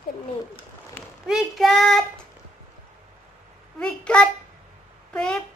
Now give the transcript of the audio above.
We got beef.